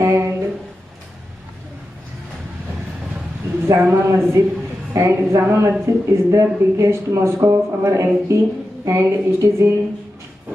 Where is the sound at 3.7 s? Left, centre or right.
Right.